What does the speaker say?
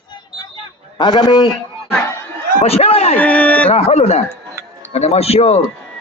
আগামী হলো না, মানে মশিউর।